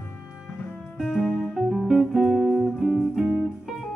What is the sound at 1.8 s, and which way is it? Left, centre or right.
Guitar, centre.